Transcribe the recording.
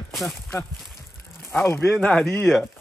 Alvenaria.